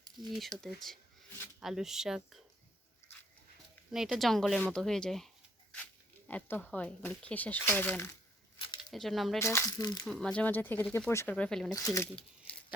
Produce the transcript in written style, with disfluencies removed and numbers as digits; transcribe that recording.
কি সতেজ আলুর শাক, মানে এটা জঙ্গলের মতো হয়ে যায়, এত হয়, মানে খেয়ে শেষ করা যায় না। এই জন্য আমরা এটা মাঝে মাঝে থেকে থেকে পরিষ্কার করে ফেলি, মানে ফেলে দিই।